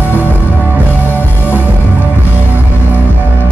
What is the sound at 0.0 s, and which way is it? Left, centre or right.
Music, left.